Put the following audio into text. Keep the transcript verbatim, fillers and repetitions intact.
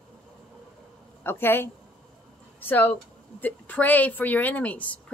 Okay? So th- pray for your enemies.